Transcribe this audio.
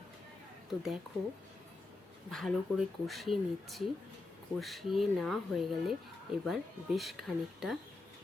তো দেখো, ভালো করে কষিয়ে নিচ্ছি। কষিয়ে নেওয়া হয়ে গেলে এবার বেশ খানিকটা।